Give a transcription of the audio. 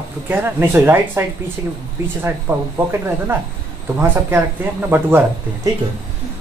तो क्या है ना, नहीं sorry, right side पीछे पीछे साइड पॉकेट रहता है ना, तो वहाँ सब क्या रखते हैं, अपना बटुआ रखते हैं, ठीक है।